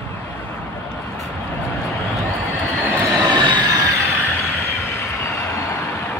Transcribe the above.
(no speech)